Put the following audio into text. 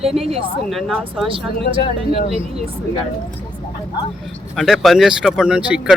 ఇట్లనే చేస్తున్నాడు. 4 సంవత్సరాల నుంచి అతను ఇట్లనే చేస్తున్నాడు. అంటే పని చేసేటప్పటి నుంచి ఇక్కడ.